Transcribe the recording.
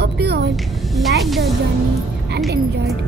Hope you all liked the journey and enjoyed.